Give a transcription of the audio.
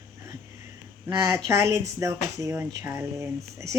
Na challenge daw kasi yon, challenge.